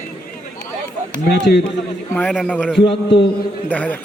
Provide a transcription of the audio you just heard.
ম্যাচের মায়ের রান্নাঘরে চূড়ান্ত দেখা যাক।